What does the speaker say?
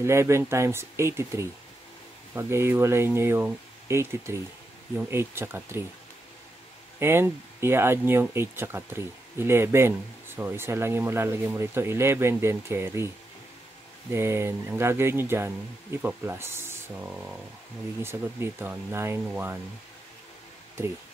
11 times 83. Pag-iwalay nyo yung 83, yung 8 tsaka 3. And, i-add nyo yung 8 tsaka 3. 11. So, isa lang yung malalagay mo rito. 11, then carry. Then, ang gagawin nyo dyan, ipa-plus. So, magiging sagot dito, 9, 1, 3.